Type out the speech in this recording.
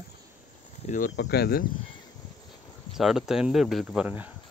இது ஒரு பக்கம் இது. ஸோ அடுத்த எண்டு எப்படி இருக்குது பாருங்கள்.